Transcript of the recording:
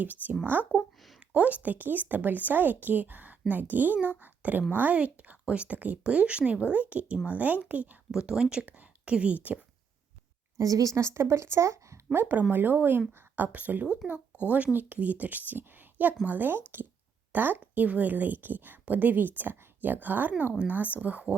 Маку ось такі стебельця, які надійно тримають ось такий пишний, великий і маленький бутончик квітів. Звісно, стебельце ми промальовуємо абсолютно кожній квіточці, як маленький, так і великий. Подивіться, як гарно у нас виходить.